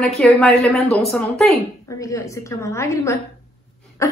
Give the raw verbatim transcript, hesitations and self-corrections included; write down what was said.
Que eu e Marília Mendonça não tem. Amiga, isso aqui é uma lágrima?